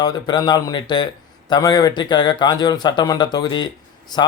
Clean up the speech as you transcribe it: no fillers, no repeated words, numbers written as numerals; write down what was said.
பிறந்தநாள் முன்னிட்டு தமிழக வெற்றிக்காக காஞ்சிபுரம் சட்டமன்ற தொகுதி.